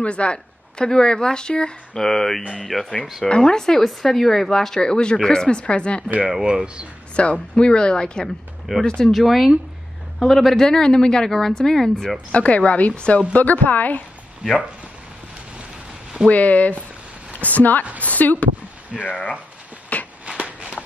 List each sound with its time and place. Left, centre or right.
0.0 s a woman's voice: left
2.0 s a woman's voice: centre
3.3 s a woman's voice: centre
6.2 s speech: centre
7.2 s a woman's voice: left
9.1 s a woman's voice: centre
12.3 s a woman's voice: left
16.3 s a woman's voice: left
19.9 s a sound: left
20.3 s a sound: right